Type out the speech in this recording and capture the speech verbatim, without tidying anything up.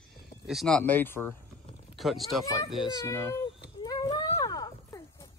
It's not made for cutting stuff like this, you know.